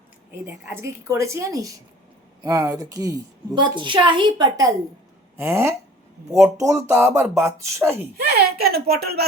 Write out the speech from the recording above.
এই দেখ আজকে কি করেছি জানিস? হ্যাঁ, এটা কি? বাদশাহী পটল। হ্যাঁ, পটল, তা আবার বাদশাহী? হ্যাঁ, কেন পটল।